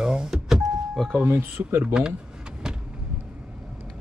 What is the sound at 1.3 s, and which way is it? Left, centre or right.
Speech, right.